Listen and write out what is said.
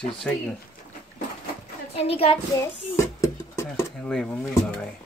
And you got this. Leave me alright.